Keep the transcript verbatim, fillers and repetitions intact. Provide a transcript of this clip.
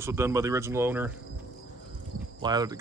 Also done by the original owner. Lathered it.